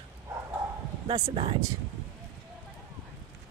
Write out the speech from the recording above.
Da cidade.